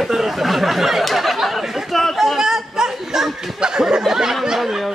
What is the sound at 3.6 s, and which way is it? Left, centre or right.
Snicker, centre.